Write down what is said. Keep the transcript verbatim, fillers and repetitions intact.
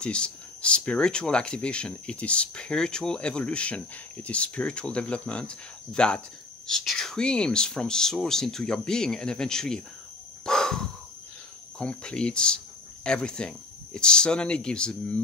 Is spiritual activation, it is spiritual evolution, it is spiritual development that streams from source into your being and eventually completes everything. It suddenly gives